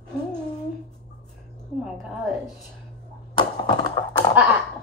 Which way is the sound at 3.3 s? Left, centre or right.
Centre.